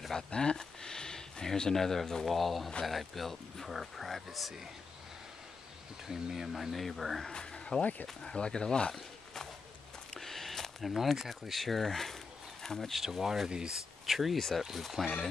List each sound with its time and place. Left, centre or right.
0.3 s speech: left; by 4.6 s centre
6.0 s speech: centre
7.5 s a sound: left
8.2 s speech: left
8.9 s walk: centre
10.2 s a sound: centre
11.1 s speech: centre
12.9 s speech: centre
14.0 s speech: centre